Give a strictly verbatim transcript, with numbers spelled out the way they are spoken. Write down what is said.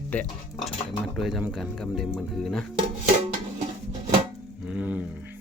แต่จงกันมาด้วยจำกันกำเดมเหมือนหือนะ อืม